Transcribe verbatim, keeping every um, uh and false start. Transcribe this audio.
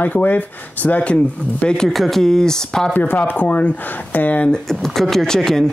Microwave, so that can bake your cookies, pop your popcorn, and cook your chicken.